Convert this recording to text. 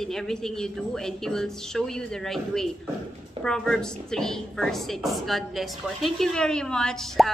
In everything you do, and He will show you the right way. Proverbs 3 verse 6. God bless po. Thank you very much.